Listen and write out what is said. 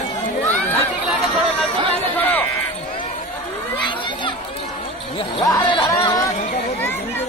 नजदीक लाके छोड़ो, नजदीक लाके छोड़ो।